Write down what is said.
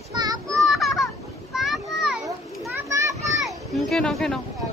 কেন কেন?